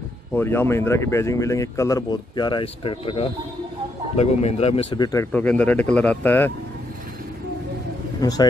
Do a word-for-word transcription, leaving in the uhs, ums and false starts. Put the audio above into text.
और यहाँ महिंद्रा की बैजिंग मिलेंगे। कलर बहुत प्यारा है इस ट्रैक्टर का। लगभग महिंद्रा में सभी ट्रैक्टरों के अंदर रेड कलर आता है। साइड।